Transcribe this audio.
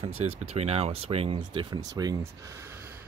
Differences between our swings, different swings.